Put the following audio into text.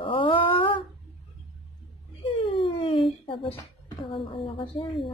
Oh. Tapos, ano kasi.